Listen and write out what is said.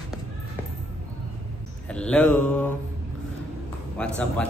Hello! What's up, what's